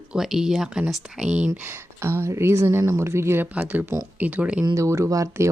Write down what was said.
வ இய்யாக நஸ்தஈன். ரீசனாக நம்ம ஒரு வீடியோவில் பார்த்துருப்போம். இதோட இந்த ஒரு வார்த்தையோட.